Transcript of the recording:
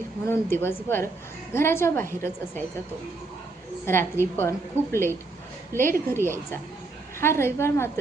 म्हणून दिवसभर घराच्या बाहेरच असायचा तो. रात्री पण खूप लेट लेट घरी यायचा. हा रविवार मात्र.